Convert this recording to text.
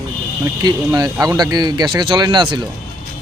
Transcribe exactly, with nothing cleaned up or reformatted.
মানে কি, মানে আগুনটা কি গ্যাসটাকে চলে না ছিল?